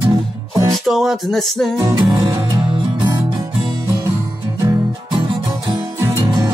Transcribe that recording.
Choć to ładne sny.